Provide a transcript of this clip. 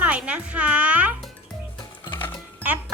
ร่อยนะคะ แอป